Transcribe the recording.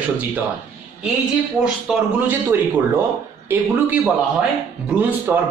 সজ্জিত হয়। এই যে কোষ স্তরগুলো যে তৈরি করলো, এগুলোকে বলা হয় ভ্রূণ স্তর।